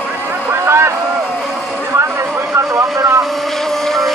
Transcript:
Polizei!